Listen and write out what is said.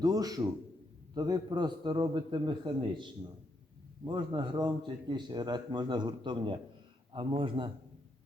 Душу, то ви просто робите механічно. Можна громче, тише грати, можна гуртовня, а можна.